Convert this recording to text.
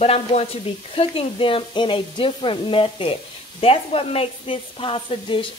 But I'm going to be cooking them in a different method. That's what makes this pasta dish